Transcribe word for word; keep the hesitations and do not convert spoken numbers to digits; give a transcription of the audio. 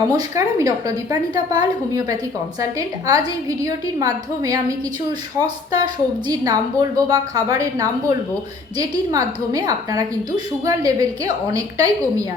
নমস্কার, আমি ডক্টর দীপান্বিতা পাল, homeopathy consultant. আজ এই ভিডিওটির মাধ্যমে আমি কিছু সস্তা সবজির নাম বলবো বা খাবারের নাম বলবো, যেটির মাধ্যমে আপনারা কিন্তু সুগার লেভেলকে অনেকটাই কমিয়ে।